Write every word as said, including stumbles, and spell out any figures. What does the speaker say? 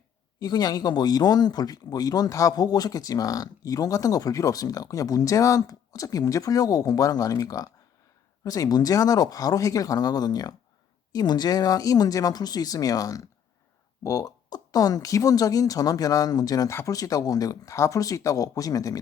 이 그냥 이거 뭐 이론 볼, 뭐 이론 다 보고 오셨겠지만 이론 같은 거 볼 필요 없습니다. 그냥 문제만, 어차피 문제 풀려고 공부하는 거 아닙니까? 그래서 이 문제 하나로 바로 해결 가능하거든요. 이 문제만 이 문제만 풀 수 있으면 뭐 어떤 기본적인 전원 변환 문제는 다 풀 수 있다고 보면 되고, 다 풀 수 있다고 보시면 됩니다.